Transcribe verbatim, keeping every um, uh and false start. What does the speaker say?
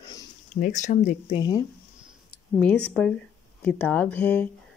Next हम देखते हैं, मेज़ पर किताब है।